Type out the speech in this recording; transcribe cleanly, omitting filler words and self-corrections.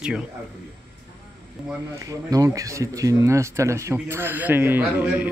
Donc c'est une installation très